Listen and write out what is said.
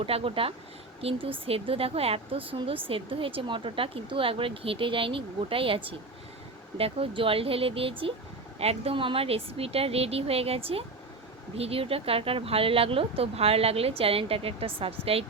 গোটা গোটা, কিন্তু সেদ্ধ দেখো এত সুন্দর সেদ্ধ হয়েছে মটরটা, কিন্তু একবারে ঘেঁটে যায়নি, গোটাই আছে। দেখো জল ঢেলে দিয়েছি, একদম আমার রেসিপিটা রেডি হয়ে গেছে। ভিডিওটা কার কার ভালো লাগলো, তো ভালো লাগলে চ্যানেলটাকে একটা সাবস্ক্রাইব।